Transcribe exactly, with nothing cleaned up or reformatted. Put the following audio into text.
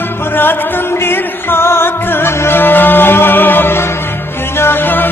Bıraktın bir hatıra. Günahım.